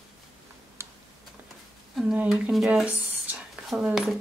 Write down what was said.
And then you can just close it.